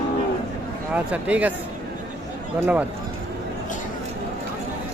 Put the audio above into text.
আচ্ছা ঠিক আছে, ধন্যবাদ।